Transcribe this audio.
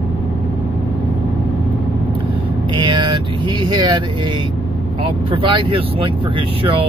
And he had I'll provide his link for his show.